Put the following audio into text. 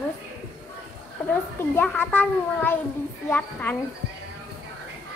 Terus kejahatan mulai disiapkan.